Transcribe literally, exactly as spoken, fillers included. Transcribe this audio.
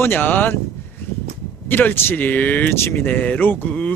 년 일월 칠일 지민의 로그.